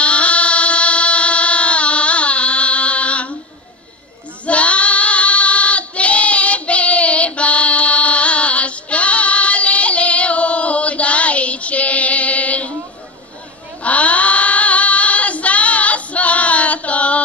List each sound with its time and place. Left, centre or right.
0.0 s a sound: left
4.5 s child singing: left
13.8 s child singing: left